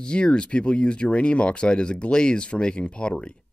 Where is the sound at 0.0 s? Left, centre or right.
Left.